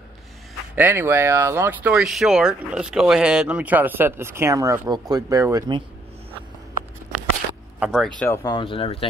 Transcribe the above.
Anyway, long story short, let's go ahead. Let me try to set this camera up real quick. Bear with me. I break cell phones and everything.